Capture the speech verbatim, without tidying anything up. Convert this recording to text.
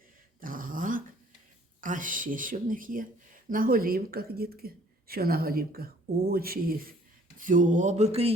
Так. А ще що в них є? На голівках, дітки. Що на голівках? Очі є, дзьобики.